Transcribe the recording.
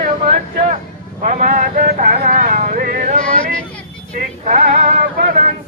मज्ज पमादठाना वेरमणि सिक्खापदं.